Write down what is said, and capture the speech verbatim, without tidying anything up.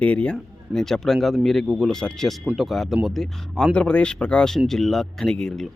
Area నేను చెప్పడం కాదు, మీరే గూగుల్లో సెర్చ్ చేసుకుంటే ఒక అర్థమవుద్ది. ఆంధ్రప్రదేశ్ ప్రకాశం జిల్లా కనిగిరిలో.